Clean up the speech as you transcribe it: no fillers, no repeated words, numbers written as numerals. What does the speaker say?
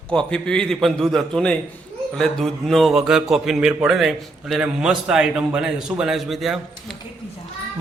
Coffee PV હતી પણ દૂધ હતું નહીં, એટલે દૂધનો વગર કોફીનો મેળ પડે નહીં, એટલે એને મસ્ત આઈટમ બનાવી છે. શું બનાવીશ ભાઈ ત્યાં?